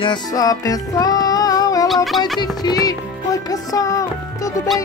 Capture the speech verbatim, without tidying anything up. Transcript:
Olha só, pessoal, ela faz xixi. Oi, pessoal, tudo bem?